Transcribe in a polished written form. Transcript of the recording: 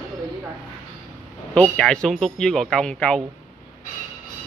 Tuốt chạy xuống tuốt dưới Gò Công câu.